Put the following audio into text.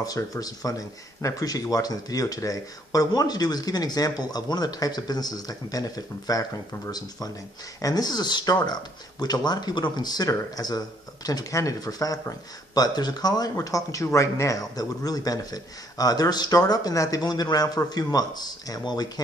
Officer at Versant Funding, and I appreciate you watching this video today. What I wanted to do is give you an example of one of the types of businesses that can benefit from factoring from Versant Funding. And this is a startup, which a lot of people don't consider as a potential candidate for factoring. But there's a client we're talking to right now that would really benefit. They're a startup in that they've only been around for a few months, and while we